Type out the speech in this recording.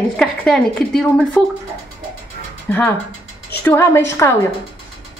الكحك ثاني كي ديروا من الفوق، ها شتوها ماهيش قاويه.